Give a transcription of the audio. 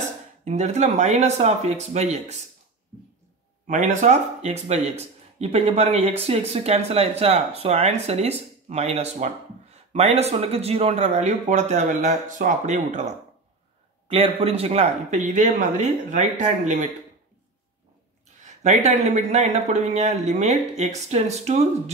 இந்த இடத்துல minus of x by x, minus of x by x. இப்போ இங்கே பாருங்கள், X X cancel ஆயிடுச்சா? So answer is minus 1. Minus 1க்கு ஜீரோன்ற வேல்யூ போட தேவையில்லை. ஸோ அப்படியே விட்டுறலாம். கிளியர்? புரிஞ்சுங்களா? இப்போ இதே மாதிரி right hand limit. Right hand லிமிட்னா என்ன போடுவீங்க? Limit x tends to.